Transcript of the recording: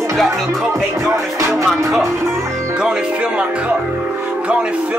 Who got the coke? They gonna fill my cup. Gonna fill my cup. Gonna fill.